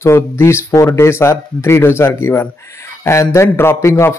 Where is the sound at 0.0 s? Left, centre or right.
Left.